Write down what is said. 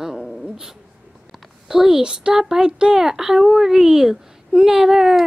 Please stop right there. I order you. Never.